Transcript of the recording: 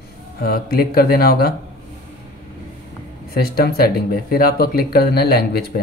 Click कर देना होगा सिस्टम सेटिंग पे। फिर आपको क्लिक कर देना है लैंग्वेज पे।